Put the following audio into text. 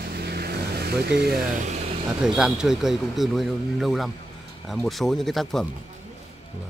Với cái thời gian chơi cây cũng tương đối lâu năm, một số những cái tác phẩm.